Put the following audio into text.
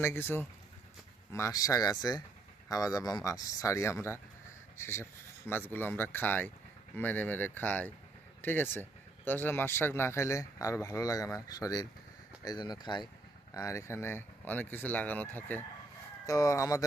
এখানে কিছু মাছ শাক আছে, হাওয়া যাবা মাছ ছাড়ি আমরা, সেসব মাছগুলো আমরা খাই, মেরে মেরে খাই, ঠিক আছে। তো আসলে মাছ শাক না খাইলে আর ভালো লাগে না শরীর, এই জন্য খাই। আর এখানে অনেক কিছু লাগানো থাকে। তো আমাদের।